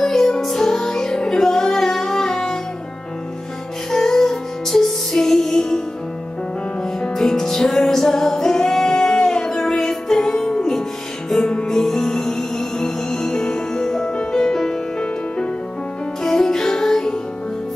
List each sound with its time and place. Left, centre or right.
0.0 s music: centre
3.9 s music: centre
6.8 s music: centre
16.2 s music: centre